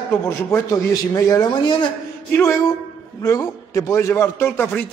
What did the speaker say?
Por supuesto, 10:30 de la mañana, y luego te podés llevar torta frita.